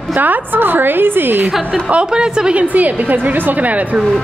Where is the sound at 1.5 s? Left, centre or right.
Centre.